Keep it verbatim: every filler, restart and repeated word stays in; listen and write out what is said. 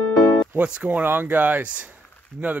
What's going on, guys? Another